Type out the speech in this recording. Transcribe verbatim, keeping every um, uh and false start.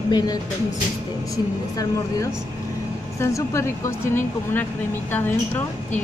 Ven el penis este, sin estar mordidos. Están súper ricos, tienen como una cremita adentro.